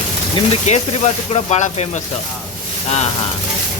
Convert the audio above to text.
ನಿಮ್ಮದು ಕೇಸರಿ ಬಾತು ಕೂಡ ಭಾಳ ಫೇಮಸ್ಸು. ಹಾಂ ಹಾಂ.